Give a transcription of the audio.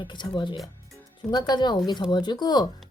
이렇게 접어줘요. 중간까지만 오게 접어주고.